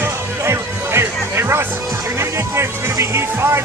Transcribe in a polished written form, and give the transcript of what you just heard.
Hey, Russ, your new nickname is going to be E5.